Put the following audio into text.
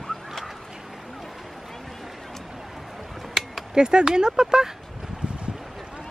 ¿Qué estás viendo, papá?